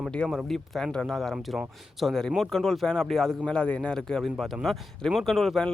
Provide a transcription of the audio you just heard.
ஆட்டோமேட்டிக்காக மறுபடியும் fan run ஆக ஆரம்பிச்சிடும். ஸோ அந்த remote control fan அப்படி அதுக்கு மேலே அது என்ன இருக்குது அப்படின்னு பார்த்தோம்னா, ரிமோட் கண்ட்ரோல் ஃபேனில்.